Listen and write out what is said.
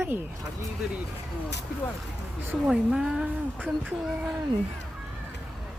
자기들이 갖고 필요한 สวยมากเพื่อนๆ